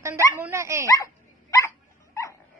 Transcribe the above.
Tanda mo na eh.